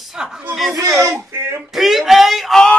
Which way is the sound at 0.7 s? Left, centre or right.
Right.